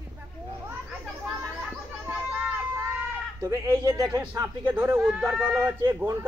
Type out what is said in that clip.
তবে এই যে দেখেন সাপটিকে ধরে উদ্ধার করা হচ্ছে।